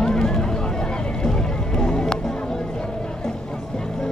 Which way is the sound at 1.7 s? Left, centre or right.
Left.